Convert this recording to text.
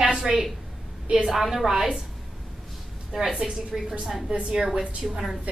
Pass rate is on the rise. They're at 63% this year with 250.